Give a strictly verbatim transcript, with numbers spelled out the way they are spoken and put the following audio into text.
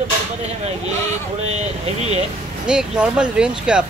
बरबरे है ना, ये थोड़े हेवी है। नहीं, एक नॉर्मल रेंज क्या?